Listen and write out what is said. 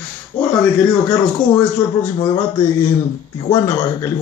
Hola, mi querido Carlos, ¿cómo ves tú el próximo debate en Tijuana, Baja California?